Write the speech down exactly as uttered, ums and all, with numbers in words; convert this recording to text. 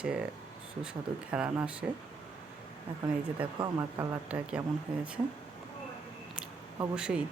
সুস্বাদু ঘ্রাণ আসে। এখন এই যে দেখো আমার কালারটা কেমন হয়েছে। অবশ্যই।